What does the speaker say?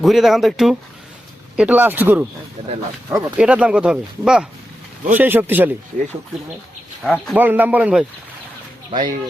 ঘুরিয়ে দেখান তো একটু। এটা লাস্ট গরু, এটার দাম কত হবে? বাহ, সেই শক্তিশালী। এই শক্তি। বলেন, দাম বলেন ভাই। ভাই।